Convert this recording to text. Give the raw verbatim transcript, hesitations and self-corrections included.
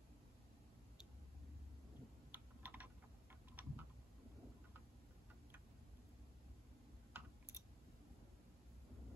(no speech)